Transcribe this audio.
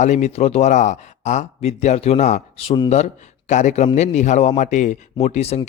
વાલી મિત્રો દ્વારા આ વિદ્યાર્થીઓના સુંદર કાર્યક્રમને નિહાળવા માટે મોટી સંખ્યા.